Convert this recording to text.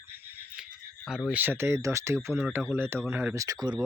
আর ওই সাথে 10 থেকে 15টা হলে তখন হারভেস্ট করব।